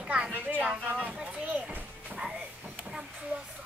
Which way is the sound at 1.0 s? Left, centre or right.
Right.